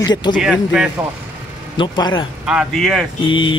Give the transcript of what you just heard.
De todo 10 vende. Pesos. No para. A 10. Y